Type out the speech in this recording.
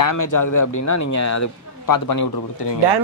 Damage ஆகுது அப்படின்னா நீங்கள் அது பார்த்து பண்ணி விட்டு கொடுத்துருவீங்க.